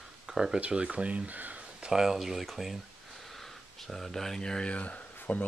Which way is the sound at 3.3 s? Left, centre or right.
Centre.